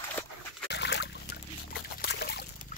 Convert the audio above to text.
(no speech)